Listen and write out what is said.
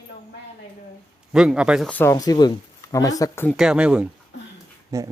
ลงไม่อะไรเลย วึงเอาไปสักซองสิวึงเอามาสักครึ่งแก้วไหมวึง เนี่ย